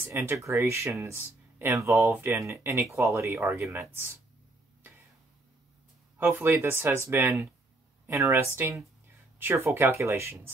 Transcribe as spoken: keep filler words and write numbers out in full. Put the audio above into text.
Integrations involved in inequality arguments. Hopefully this has been interesting. Cheerful calculations.